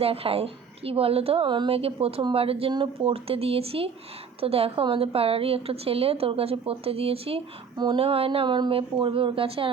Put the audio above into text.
দেখায় কি বলো তো, আমার মেয়েকে প্রথমবারের জন্য পড়তে দিয়েছি। তো দেখো আমাদের পাড়ারই একটা ছেলে, তোর কাছে পড়তে দিয়েছি। মনে হয় না আমার মেয়ে পড়বে ওর কাছে। আর।